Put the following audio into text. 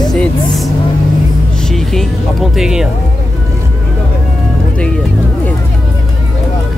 Mercedes. Chique, hein? A ponteirinha. A ponteirinha. Tá bonito.